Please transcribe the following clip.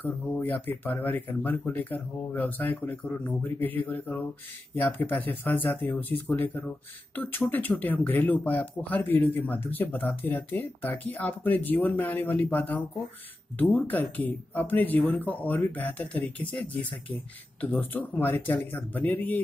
हो या फिर पारिवारिक अनबन को लेकर हो, व्यवसाय को लेकर हो, नौकरी पेशे को लेकर हो, या आपके पैसे फंस जाते हैं उस चीज़ को लेकर हो, तो छोटे छोटे हम घरेलू उपाय आपको हर वीडियो के माध्यम से बताते रहते हैं ताकि आप अपने जीवन में आने वाली बाधाओं को दूर करके अपने जीवन को और भी बेहतर तरीके से जी सकें। तो दोस्तों, हमारे चैनल के साथ बने रहिए।